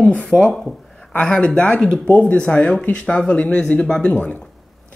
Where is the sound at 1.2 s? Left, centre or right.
Centre.